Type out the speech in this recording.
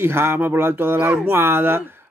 Pijama, por lo alto de la almohada,